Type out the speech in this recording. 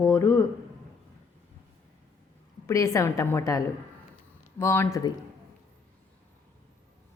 4. ఇప్పుడు వేసాము టమోటాలు, బాగుంటుంది.